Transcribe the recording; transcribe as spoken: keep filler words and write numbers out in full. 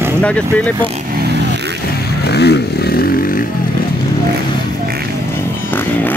Una guys, Philip po.